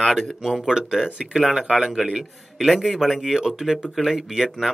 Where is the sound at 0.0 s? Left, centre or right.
Centre.